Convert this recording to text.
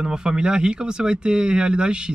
Numa família rica, você vai ter realidade X.